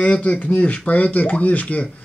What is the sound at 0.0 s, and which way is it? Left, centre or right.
Speech, left.